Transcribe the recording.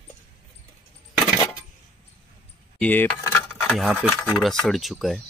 ये यहाँ पे पूरा सड़ चुका है।